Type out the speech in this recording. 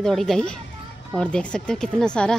दौड़ी गई और देख सकते हो कितना सारा।